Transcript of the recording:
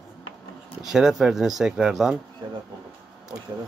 Şeref verdiniz tekrardan. Şeref bulduk. O şeref.